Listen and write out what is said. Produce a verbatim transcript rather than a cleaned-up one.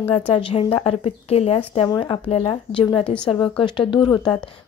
रंगाचा झेंडा अर्पित केल्यास त्यामुळे आपल्याला जीवनातील सर्व कष्ट दूर होतात.